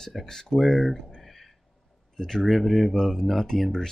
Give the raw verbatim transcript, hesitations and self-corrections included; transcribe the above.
X squared. The derivative of not the inverse.